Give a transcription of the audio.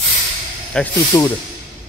A estrutura.